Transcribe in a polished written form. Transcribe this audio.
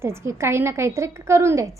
की काही ना काहीतरी करून द्यायचं.